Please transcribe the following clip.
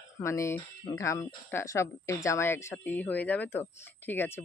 মানে ঘামটা সব এই জামায় একসাথেই হয়ে যাবে তো, ঠিক আছে।